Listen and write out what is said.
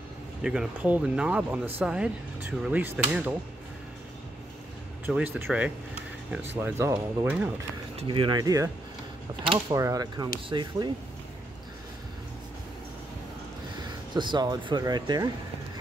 You're going to pull the knob on the side to release the handle, to release the tray, and it slides all the way out. To give you an idea of how far out it comes safely, it's a solid foot right there.